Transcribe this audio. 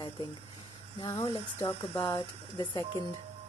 I think. Now let's talk about the second.